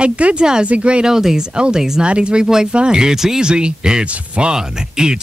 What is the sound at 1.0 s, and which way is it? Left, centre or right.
Speech, centre.